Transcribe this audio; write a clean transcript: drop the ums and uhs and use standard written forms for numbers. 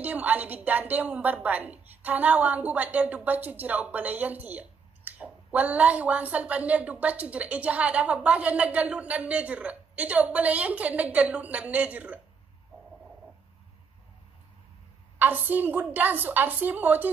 Deemu ani ibiddaan deemuu hin barbaanne. Tanaa waan gubadheef dubbachuu jira, obboleeyyan tiyya. Wallaahi waan salphanneef dubbachuu jira. Ija haadhaaf abbaa keenya galluun dhabnee jirra. Ija obboleeyyan keenya galluun dhabnee jirra. Arsiin guddaan sun, Arsiin mootiin.